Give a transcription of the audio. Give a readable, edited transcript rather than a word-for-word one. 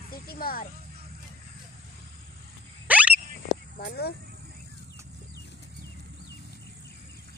सीटी मार। मानू।